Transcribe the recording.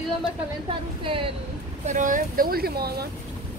Ayúdame a calentar usted, pero de último, mamá.